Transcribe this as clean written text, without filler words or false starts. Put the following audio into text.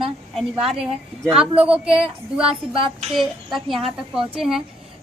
अनिवार्य है। आप लोगों के दुआ आशीर्वाद से तक यहाँ तक पहुँचे हैं।